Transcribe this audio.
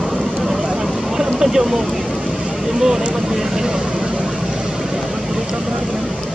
មកយកមកយកមកនេះមក។